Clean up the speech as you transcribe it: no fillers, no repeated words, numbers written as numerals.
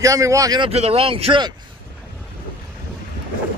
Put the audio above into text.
Got me walking up to the wrong truck.